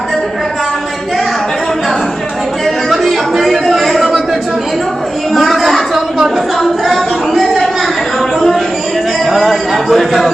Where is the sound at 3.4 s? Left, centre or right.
Centre.